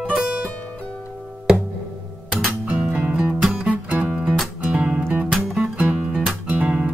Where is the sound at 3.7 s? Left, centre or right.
Right.